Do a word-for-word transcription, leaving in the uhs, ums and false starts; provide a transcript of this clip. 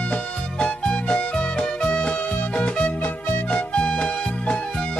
(no speech)